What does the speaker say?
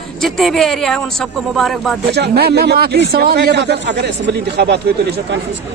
जितने भी एरिया है उन सबको मुबारकबाद देती हूँ। मैम, आखिरी सवाल ये बता, अगर असेंबली इंतखाबात हुए तो नेशनल कॉन्फ्रेंस।